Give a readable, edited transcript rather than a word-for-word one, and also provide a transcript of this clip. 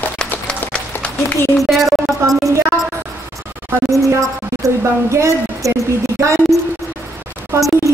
Iti entero nga pamilyak, pamilyak ditoy Bangued ken Pidigan, pamilya.